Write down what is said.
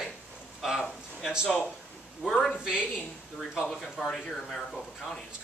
And so we're invading the Republican Party here in Maricopa County. It's